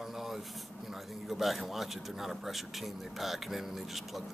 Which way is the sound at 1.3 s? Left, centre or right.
Centre.